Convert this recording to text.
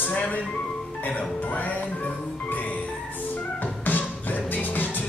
Salmon and a brand new dance. Let me